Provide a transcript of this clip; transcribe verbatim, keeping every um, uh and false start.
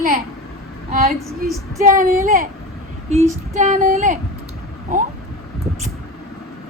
അല്ലേ? ഇഷ്ടാണ് അല്ലേ? ഇഷ്ടാണ് അല്ലേ? ഓ.